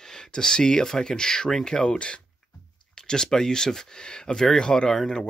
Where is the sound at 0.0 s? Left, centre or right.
Centre.